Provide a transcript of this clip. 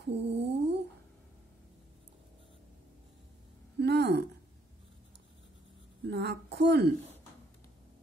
खू न नाखून।